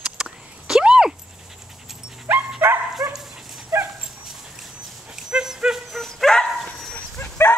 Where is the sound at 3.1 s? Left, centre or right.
Centre.